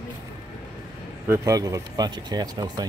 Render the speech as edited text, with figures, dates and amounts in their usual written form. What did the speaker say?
Group hug with a bunch of cats, no thank.